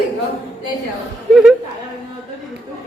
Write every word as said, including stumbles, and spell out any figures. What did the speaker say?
ലേറ്റാവും.